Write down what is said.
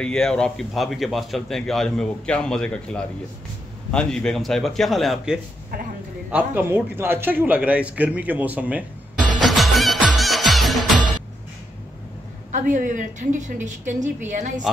रही है और आपकी भाभी के पास चलते हैं कि आज हमें वो क्या मज़े का खिला रही है। हाँ जी बेगम साहिबा, क्या हाल है आपके? अल्हम्दुलिल्लाह। आपका मूड कितना अच्छा क्यों लग रहा है इस गर्मी के मौसम में? अभी अभी मैंने ठंडी ठंडी शिकंजी पी है ना।